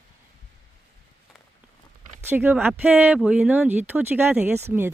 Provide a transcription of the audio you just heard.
지금 앞에 보이는 이 토지가 되겠습니다.